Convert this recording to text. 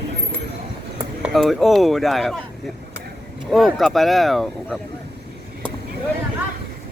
เออโอ้ได้ครับเนี่ย โอ้กลับไปแล้วครับ